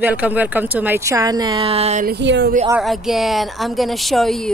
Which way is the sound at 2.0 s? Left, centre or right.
Right.